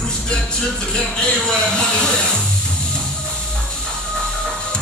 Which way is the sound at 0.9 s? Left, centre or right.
Centre.